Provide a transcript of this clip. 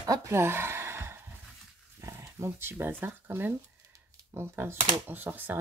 Hop là. Mon petit bazar quand même. Mon pinceau, on sort.